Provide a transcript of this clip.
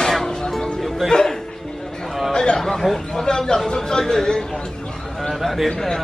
Em yêu cây các hội đã đến.